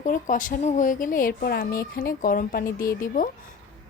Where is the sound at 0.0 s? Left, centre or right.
Left.